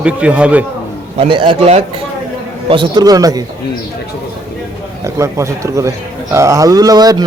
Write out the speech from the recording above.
বিক্রি হবে, মানে 1,75,000 করে নাকি? 1,75,000 করে। হাবিবুল্লাহ ভাইয়ের।